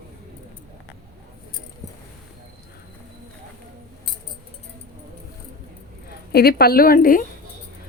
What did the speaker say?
ఇది పళ్ళు అండి.